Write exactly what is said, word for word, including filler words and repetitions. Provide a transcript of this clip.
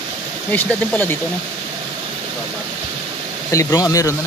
May isda din pala dito, no? Sa libro nga meron na.